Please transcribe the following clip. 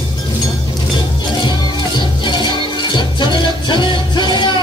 (no speech)